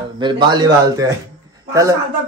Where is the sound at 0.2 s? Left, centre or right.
Centre.